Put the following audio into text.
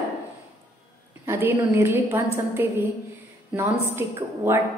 ಅದೇನು ನಿರ್ಲಿ ಪಾಂಚ್ ಅಂತೀವಿ, non stick.